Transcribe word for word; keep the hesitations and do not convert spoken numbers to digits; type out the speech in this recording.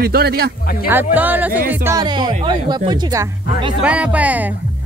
Suscriptores, diga. A todos los suscriptores. Ay, huepuchica. Bueno, pues.